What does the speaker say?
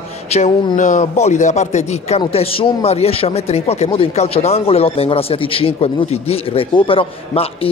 C'è un bolide da parte di Kanouté Summa, riesce a mettere in qualche modo in calcio d'angolo e vengono assegnati 5 minuti di recupero, ma